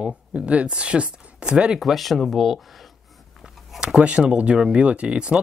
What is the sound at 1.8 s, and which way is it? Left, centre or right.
Speech, centre.